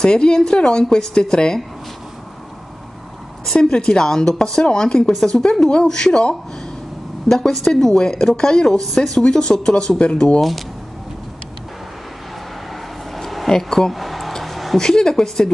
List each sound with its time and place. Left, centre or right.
0.0 s a woman's voice: centre
3.7 s a woman's voice: left
7.2 s speech: centre
9.3 s a woman's voice: centre
13.1 s a sound: centre
13.5 s speech: centre
13.9 s a sound: centre
14.8 s speech: centre